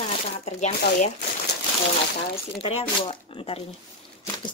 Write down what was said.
Sangat-sangat terjangkau ya. Kalau nggak salah sih, ntar ya gua ntar ini.